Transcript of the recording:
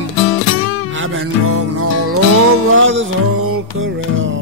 I've been walking all over this old corral.